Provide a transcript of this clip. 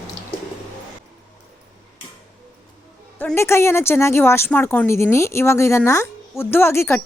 ತೊಂಡೆಕಾಯಿಯನ್ನು ಚೆನ್ನಾಗಿ ವಾಶ್ ಮಾಡ್ಕೊಂಡಿದ್ದೀನಿ. ಇವಾಗ ಇದನ್ನು ಉದ್ದವಾಗಿ ಕಟ್.